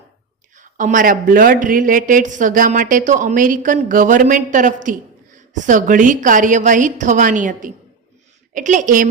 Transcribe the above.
અમારા blood related સગા માટે તો અમેરિકન ગવર્મેન્ટ તરફથી સઘળી કાર્યવાહી થવાની હતી, એટલે એમ.